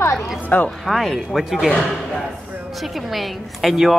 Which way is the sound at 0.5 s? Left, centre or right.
Left.